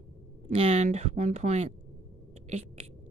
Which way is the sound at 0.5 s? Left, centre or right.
Right.